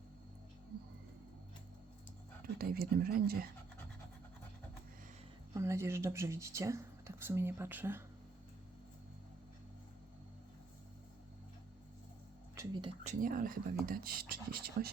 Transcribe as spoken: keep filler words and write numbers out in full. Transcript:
Tutaj w jednym rzędzie. Mam nadzieję, że dobrze widzicie. Tak w sumie nie patrzę, czy widać, czy nie, ale chyba widać. trzydzieści osiem.